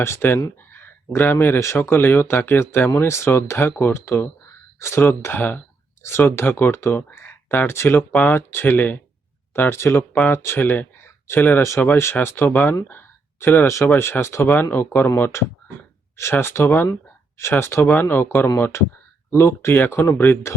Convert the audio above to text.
ভালোবাসতেন। গ্রামের সকলেও তাকে তেমনই শ্রদ্ধা করত। শ্রদ্ধা করত। তার ছিল পাঁচ ছেলে। তার ছিল পাঁচ ছেলে। ছেলেরা সবাই স্বাস্থ্যবান। ছেলেরা সবাই স্বাস্থ্যবান ও কর্মঠ। স্বাস্থ্যবান, স্বাস্থ্যবান ও কর্মঠ। লোকটি এখন বৃদ্ধ।